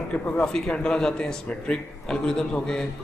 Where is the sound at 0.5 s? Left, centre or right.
Centre.